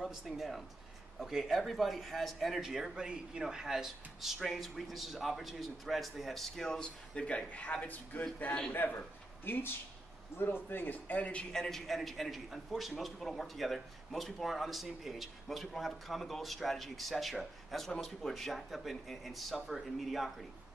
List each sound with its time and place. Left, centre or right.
0.0 s speech: centre; by 11.4 s left
11.5 s speech: centre